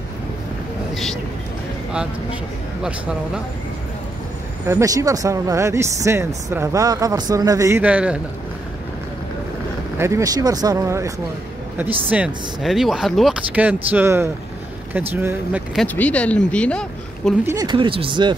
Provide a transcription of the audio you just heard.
أنتم شوف برشلونة، ماشي برشلونة، هذه السانس، راه باقا برشلونة بعيدة على هنا. هذه ماشي برشلونة الاخوان، هذه السانس. هذه واحد الوقت كانت بعيدة على المدينة، والمدينة كبرت بزاف.